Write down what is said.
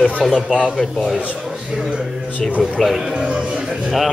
Full of Bargate boys. Seafood plate.